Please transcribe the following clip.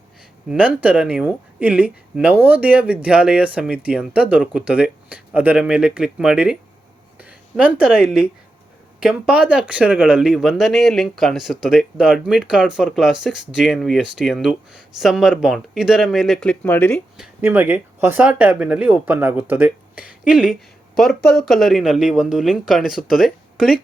ನಂತರ ನೀವು ಇಲ್ಲಿ ನವೋದಯ ವಿದ್ಯಾಲಯ ಸಮಿತಿ ಅಂತ ದೊರಕುತ್ತದೆ, ಅದರ ಮೇಲೆ ಕ್ಲಿಕ್ ಮಾಡಿರಿ. ನಂತರ ಇಲ್ಲಿ ಕೆಂಪಾದ ಅಕ್ಷರಗಳಲ್ಲಿ ಒಂದನೇ ಲಿಂಕ್ ಕಾಣಿಸುತ್ತದೆ, "The admit card for class 6 JNVST" ಎಂದು, ಸಮ್ಮರ್ ಬಾಂಡ್. ಇದರ ಮೇಲೆ ಕ್ಲಿಕ್ ಮಾಡಿರಿ. ನಿಮಗೆ ಹೊಸ ಟ್ಯಾಬಿನಲ್ಲಿ ಓಪನ್ ಆಗುತ್ತದೆ. ಇಲ್ಲಿ ಪರ್ಪಲ್ ಕಲರಿನಲ್ಲಿ ಒಂದು ಲಿಂಕ್ ಕಾಣಿಸುತ್ತದೆ. ಕ್ಲಿಕ್.